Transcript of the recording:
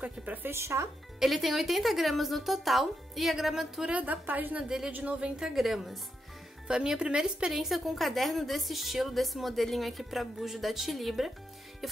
Aqui para fechar. Ele tem 80 gramas no total e a gramatura da página dele é de 90 gramas. Foi a minha primeira experiência com um caderno desse estilo, desse modelinho aqui para bujo da Tilibra. E